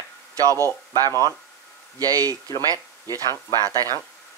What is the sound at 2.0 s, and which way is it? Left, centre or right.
Speech, right.